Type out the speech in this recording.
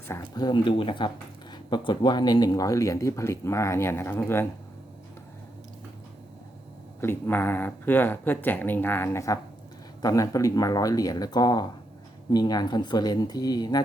ษาเพิ่มดูนะครับ ปรากฏว่าใน 100 เหรียญที่ผลิตมาเนี่ยนะครับเพื่อนๆผลิตมาเพื่อแจกในงานนะครับ ตอนนั้นผลิตมา100เหรียญแล้วก็ มีงาน conference ที่น่า